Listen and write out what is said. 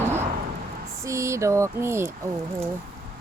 สี่ดอกนี่ โอ้โห